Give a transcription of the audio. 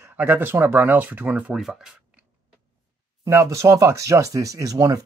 I got this one at Brownells for $245. Now, the Swampfox Justice is one of